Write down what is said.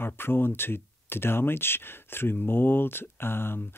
prone to damage through mold.